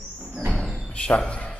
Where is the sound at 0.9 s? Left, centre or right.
Left.